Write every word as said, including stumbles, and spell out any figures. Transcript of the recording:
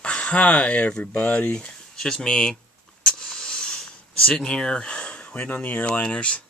Hi everybody, it's just me sitting here waiting on the airliners.